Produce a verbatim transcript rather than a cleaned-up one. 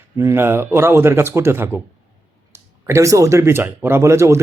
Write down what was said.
ওরা ওদের কাজ করতে থাকুক। এটা হচ্ছে ওদের বিজয়। ওরা বলে যে ওদের।